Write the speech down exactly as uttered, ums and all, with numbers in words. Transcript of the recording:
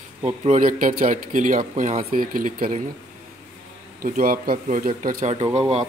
और projector chart के लिए आपको यहाँ से क्लिक करेंगे तो जो आपका प्रोजेक्टर चार्ट होगा वो आप।